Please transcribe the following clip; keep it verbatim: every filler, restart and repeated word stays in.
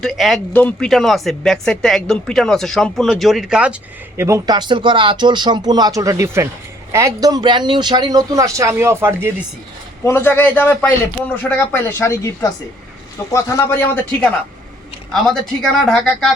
একদম পিটানো আছে, ব্যাক সাইডটা একদম পিটানো আছে, সম্পূর্ণ জরির কাজ এবং টার্সেল করা আঁচল, সম্পূর্ণ আঁচলটা ডিফারেন্ট। একদম ব্র্যান্ড নিউ শাড়ি, নতুন আসছে, আমি অফার দিয়ে দিছি। কোনো জায়গায় এই দামে পাইলে, পনেরোশো টাকা পাইলে শাড়ি গিফট আছে। তো কথা না পারি, আমাদের ঠিকানা আমাদের ঠিকানা ঢাকা।